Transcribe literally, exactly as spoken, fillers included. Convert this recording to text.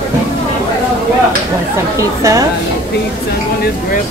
Want some pizza? Pizza on this bread.